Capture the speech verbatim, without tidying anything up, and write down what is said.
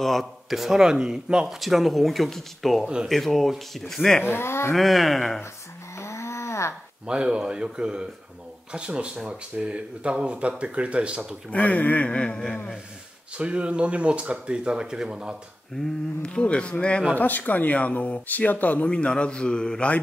があって、さらに、まあ、こちらの方音響機器と映像機器ですね。ええ。前はよくあの歌手の人が来て歌を歌ってくれたりした時もある、ええええええ、そういうのにも使っていただければなと。うん、そうですね。まあ、確かにあのシアターのみならずライ